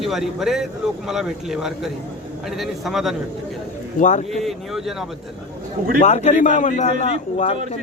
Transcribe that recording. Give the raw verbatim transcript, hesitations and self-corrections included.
वारी बरेच लोक मला भेटले वारकरी आणि त्यांनी समाधान व्यक्त केलं वार ही नियोजनाबद्दल. वारकरी महामंडळाला वारकरी.